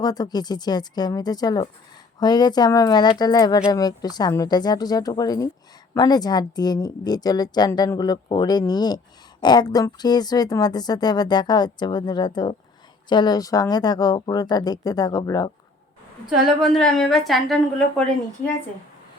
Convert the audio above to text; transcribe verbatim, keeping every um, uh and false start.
কত কেচেছি আজকে আমি। তো চলো, হয়ে গেছে আমার মেলা টেলা। এবারে আমি একটু সামনেটা ঝাঁটু ঝাঁটু করে নিই, মানে ঝাঁট দিয়ে নিই। দিয়ে চলো চান টানগুলো করে নিয়ে একদম ফ্রেশ হয়ে তোমাদের সাথে আবার দেখা হচ্ছে বন্ধুরা। তো চলো সঙ্গে থাকো, পুরোটা দেখতে থাকো ব্লগ। চলো বন্ধুরা, আমি এবার চান টানগুলো করে নিই, ঠিক আছে?